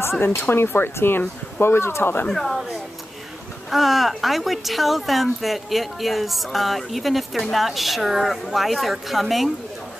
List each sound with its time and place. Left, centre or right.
0.3 s speech: left
2.2 s speech: centre
3.7 s speech: centre